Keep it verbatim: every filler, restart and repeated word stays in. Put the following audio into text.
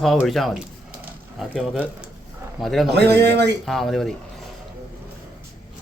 ഭാഗം ഒഴിച്ചാൽ മതി. ബാക്കി നമുക്ക് മധുരം മതി, മതി, മതി, മതി. ആ, മതി മതി.